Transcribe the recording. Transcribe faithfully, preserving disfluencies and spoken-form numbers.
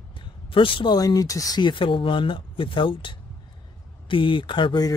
First of all, I need to see if it'll run without the carburetor.